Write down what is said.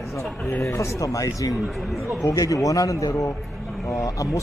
그래서 customizing, 고객이 원하는 대로.